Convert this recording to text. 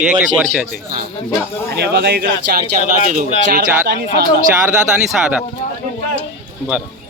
एक एक वर्षाचे. बरं. आणि हे बघा इकडे चार चार दात आहे दोघं. चार हे चार दात आणि सहा दात. चार दात आणि सहा दात. बरं.